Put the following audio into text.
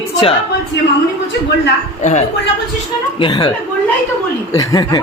চা। গোল্লা বলছি, মামুনি বলছে গোল্লা। হ্যাঁ। তুই গোল্লা বলছিস কেন? বলে, গোল্লাই তো বলি।